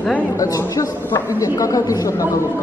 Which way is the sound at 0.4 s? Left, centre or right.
Left.